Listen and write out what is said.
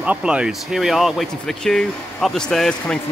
Uploads. Here we are waiting for the queue, up the stairs coming from